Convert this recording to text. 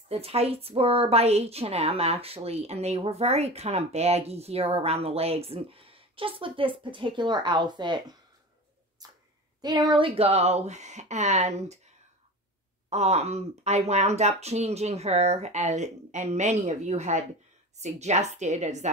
The tights were by H&M, actually, and they were very kind of baggy here around the legs. And just with this particular outfit, they didn't really go. And I wound up changing her, and many of you had suggested, as